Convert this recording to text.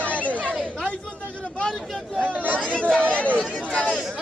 దగ్గర బారికేడ్లు.